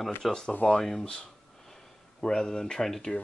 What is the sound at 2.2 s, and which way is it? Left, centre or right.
Speech, centre.